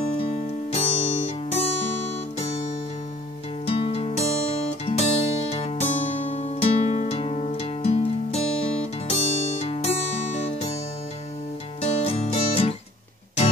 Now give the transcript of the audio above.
(no speech)